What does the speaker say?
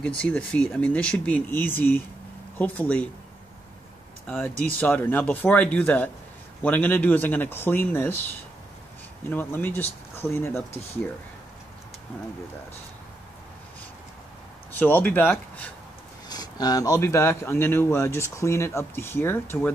You can see the feet. I mean, this should be an easy, hopefully, desolder. Now, before I do that, what I'm going to do is I'm going to clean this. You know what? Let me just clean it up to here. When I do that. So I'll be back. I'm going to just clean it up to here to where